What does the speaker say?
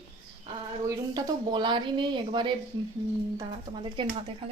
আর ওই রুমটা তো বলারই নেই একবারে। দাঁড়া, তোমাদেরকে না দেখালে।